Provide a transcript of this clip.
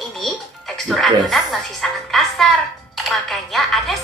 Ini tekstur adonan masih sangat kasar. Makanya ada.